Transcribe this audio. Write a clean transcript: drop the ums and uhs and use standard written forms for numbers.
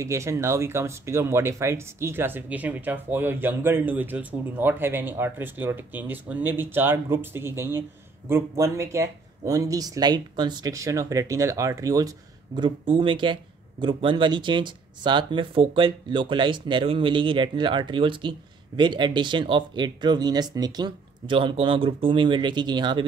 Now we comes to your modified SCI classification, which are for your younger individuals who do not have any arteriosclerotic changes. उनमें भी चार groups देखी गई हैं। Group 1 में क्या है? Only slight constriction of retinal arterioles. Group 2 में क्या है? ग्रुप 1 वाली चेंज, साथ में focal localised narrowing मिलेगी रेटिनल आर्टरियोल्स की with addition of arteriovenous nicking, जो हमको वहाँ ग्रुप 2 में मिल रही थी कि यहाँ पे भी।